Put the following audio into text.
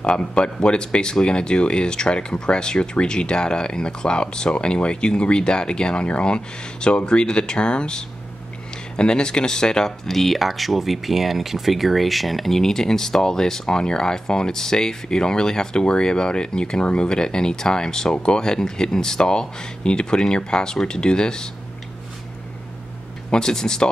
But what it's basically going to do is try to compress your 3G data in the cloud. So anyway, you can read that again on your own. So agree to the terms. And then it's going to set up the actual VPN configuration, and you need to install this on your iPhone. It's safe, you don't really have to worry about it, and you can remove it at any time. So go ahead and hit install. You need to put in your password to do this. Once it's installed,